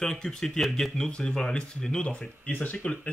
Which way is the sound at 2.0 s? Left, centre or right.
Left.